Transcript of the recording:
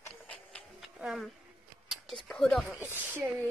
Just put on your shoes.